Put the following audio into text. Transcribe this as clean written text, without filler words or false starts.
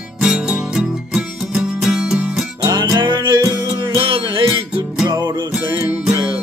I never knew love and hate could draw the same breath.